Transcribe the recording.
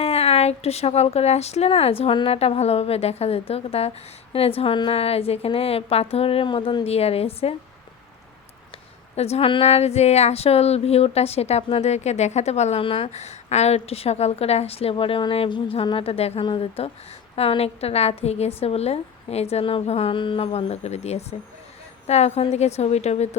আর একটু সকাল করে আসলে না ঝর্ণাটা ভালোভাবে দেখা যেত। তা এখানে ঝর্ণা যেখানে পাথরের মতন দিয়ে রয়েছে। তো ঝর্ণার যে আসল ভিউটা সেটা আপনাদেরকে দেখাতে পারলাম না। আর একটু সকাল করে আসলে পরে মানে ঝর্ণাটা দেখানো যেত। তা অনেকটা রাত হয়ে গেছে বলে এই জন্য ঝর্ণা বন্ধ করে দিয়েছে। তা ওখান থেকে ছবি টবি।